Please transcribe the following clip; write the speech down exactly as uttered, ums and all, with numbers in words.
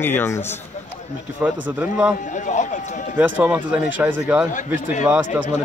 Gegangen ist. Mich gefreut, dass er drin war. Wer das Tor macht, ist eigentlich scheißegal. Wichtig war es, dass man